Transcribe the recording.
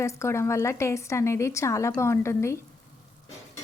వేసుకోవడం వల్ల టేస్ట్ అనేది చాలా బాగుంటుంది.